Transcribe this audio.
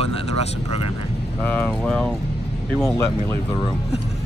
In the wrestling program here? Well, he won't let me leave the room.